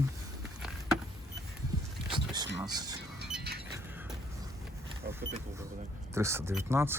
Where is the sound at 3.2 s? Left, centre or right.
Right.